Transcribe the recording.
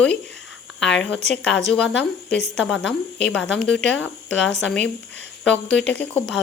দই আর হচ্ছে কাজু বাদাম, পেস্তা বাদাম, এই বাদাম দুইটা প্লাস আমি টক দইটাকে খুব ভালো।